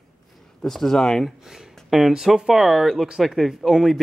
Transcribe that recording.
This design. And so far, it looks like they've only